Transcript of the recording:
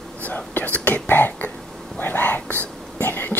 So just get back, relax, and enjoy.